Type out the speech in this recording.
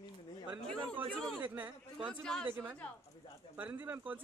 Parineeti ma'am कौन सी movie देखना है? कौन सी मूवी देखी मैम? परिणीति मैम कौन सी?